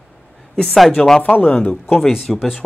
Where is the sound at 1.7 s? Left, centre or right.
Centre.